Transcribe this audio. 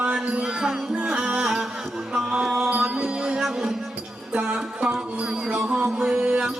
วันข้างหน้า ต่อเนื่อง จะต้องครองเมือง